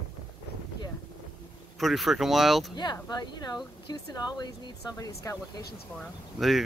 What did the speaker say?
Yeah. Pretty freaking wild. Yeah, but you know, Houston always needs somebody to scout locations for him. There you